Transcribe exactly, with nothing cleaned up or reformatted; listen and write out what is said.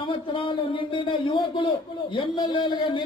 సంవత్సరాలు నిండిన యువకులు ఎమ్మెల్యేలుగా.